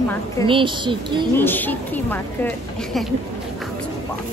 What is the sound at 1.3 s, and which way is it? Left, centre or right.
A woman's voice, centre.